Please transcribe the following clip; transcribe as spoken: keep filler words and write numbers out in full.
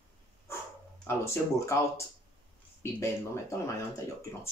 Allora, se walkout, mi bendo, metto le mani davanti agli occhi, non.